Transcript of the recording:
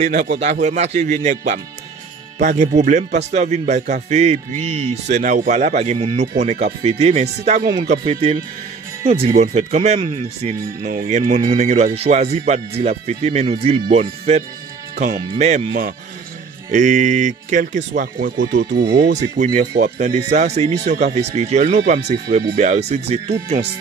Nan kont a frè Mak se vye nèg pa m. Pa gen pwoblèm, pastè vin bay kafe epi sè Nao pa la, pa gen moun nou konnen k ap fete, men si ta gon moun k ap fete l, nou di l bòn fèt kanmenm. Si nou gen moun nou gen dwa te chwazi pa t di l ap fete, men nou di l bòn fèt kanmenm. E kèlkeswa kwen kote w twouve w, se premyè fwa w ap tande sa, se emisyon Kafe Espirityèl, non pa m se Frè Boubè Aristide, se tout yon.